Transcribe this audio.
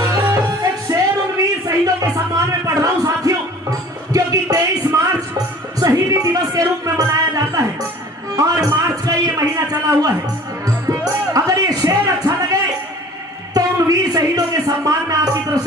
एक शेर उन वीर शहीदों के सम्मान में पढ़ रहा हूं साथियों, क्योंकि 23 मार्च शहीदी दिवस के रूप में मनाया जाता है और मार्च का ये महीना चला हुआ है। अगर ये शेर अच्छा लगे तो उन वीर शहीदों के सम्मान में आपकी तरफ से।